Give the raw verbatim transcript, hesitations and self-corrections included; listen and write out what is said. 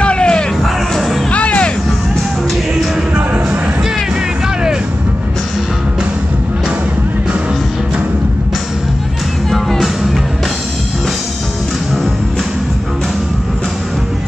Alles! Alles! Gegen alles! Gegen alles!